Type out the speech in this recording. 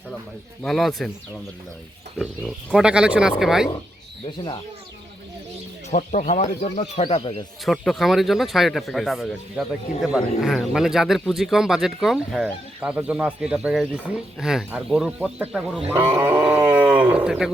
সালাম ভাই। ভালো আছেন? আলহামদুলিল্লাহ ভাই। কটা কালেকশন আজকে ভাই? বেশি না, ছোট্ট খামারের জন্য ছয়টা প্যাকেজ। ছোট্ট খামারের জন্য ছয়টা প্যাকেজ। ছয়টা প্যাকেজ, যাতে কিনতে পারে। হ্যাঁ, মানে যাদের পুঁজি কম, বাজেট কম। হ্যাঁ, তাদের জন্য আজকে এটা প্যাকেজ দিছি। আর গরুর প্রত্যেকটা গরুর মান প্রত্যেকটা।